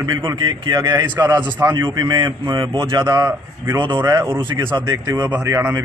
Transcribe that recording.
बिल्कुल किया गया है। इसका राजस्थान, यूपी में बहुत ज़्यादा विरोध हो रहा है और उसी के साथ देखते हुए अब हरियाणा में।